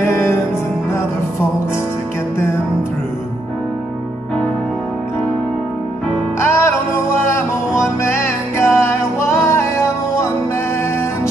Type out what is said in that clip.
And other folks to get them through. I don't know why I'm a one-man guy, why I'm a one-man.